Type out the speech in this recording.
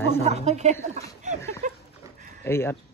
អីអត់។